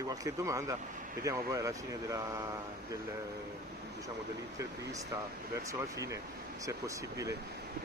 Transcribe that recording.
Qualche domanda, vediamo poi alla fine diciamo, dell'intervista, verso la fine, se è possibile.